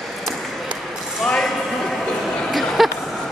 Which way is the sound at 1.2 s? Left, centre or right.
Centre.